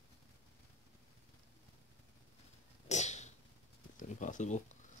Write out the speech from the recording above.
It's impossible.